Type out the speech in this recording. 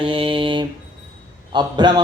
ಅಭ್ರಮ.